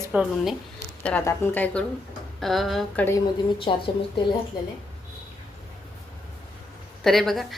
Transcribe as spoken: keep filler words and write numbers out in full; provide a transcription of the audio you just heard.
Problem नाही. तर आता आपण काय करू, कढईमध्ये मी चार चमच तेल घातलेले. तर हे बघा.